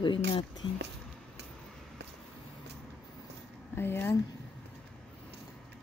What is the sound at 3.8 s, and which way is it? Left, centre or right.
Speech, left.